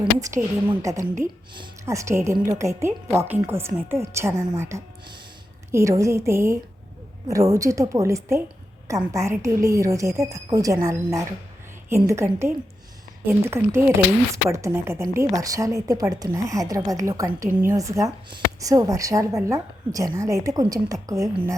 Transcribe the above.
Stadium ఉంటుందండి. ఆ స్టేడియంలోకి అయితే వాకింగ్ కోసం అయితే వచ్చానన్నమాట. ఈరోజైతే రోజుతో పోలిస్తే కంపారిటివ్లీ ఈరోజైతే తక్కువ జనాలు ఉన్నారు. ఎందుకంటే రెయిన్స్ పడుతున్నాయి కదండి, వర్షాలు అయితే పడుతున్నాయి హైదరాబాద్లో కంటిన్యూస్గా. సో వర్షాల వల్ల జనాలు అయితే కొంచెం తక్కువే ఉన్నారు.